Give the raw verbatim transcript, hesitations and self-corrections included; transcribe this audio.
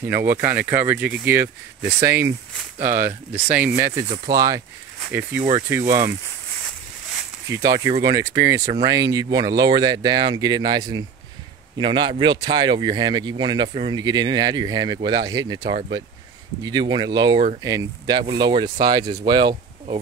You know, what kind of coverage it could give. The same, uh, the same methods apply. If you were to, um, if you thought you were gonna experience some rain, you'd wanna lower that down, get it nice and, you know, not real tight over your hammock. You want enough room to get in and out of your hammock without hitting the tarp, but you do want it lower, and that would lower the sides as well. Over.